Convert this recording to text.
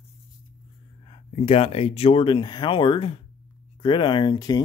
Got a Jordan Howard, Gridiron King.